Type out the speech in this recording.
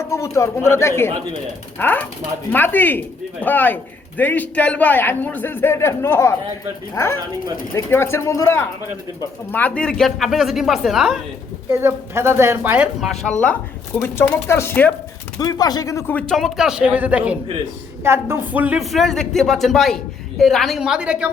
কবুতর বন্ধুরা দেখেন। মাদি ভাইয়া। হ্যাঁ। মাদি। মাদি। জি ভাই। ভাই, যে স্টাইল ভাই, আমি মনে হচ্ছে যে এটা নর। একবার ডিম হ্যাঁ? রানিং মাদি। দেখতে পাচ্ছেন বন্ধুরা? আমার কাছে ডিম পারছে। মাদির গেট আপনার কাছে ডিম পারছে না? জি। এই যে ফেদা দেখেন পায়ের, মাশাল্লাহ খুবই চমৎকার শেপ, দুই পাশে কিন্তু খুবই চমৎকার শেপ। এই যে দেখেন, একদম ফ্রেশ। একদম ফুললি ফ্রেশ দেখতে পাচ্ছেন ভাই। এই রানিং মাদিটা কেমন?